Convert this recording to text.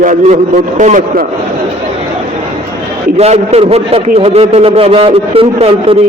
রাজি বহুত কম আসলা। ইজাজতর পর থাকি হযরতর লগে আমার অত্যন্ত আন্তরিক।